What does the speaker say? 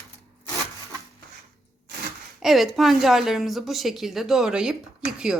Evet, pancarlarımızı bu şekilde doğrayıp yıkıyoruz.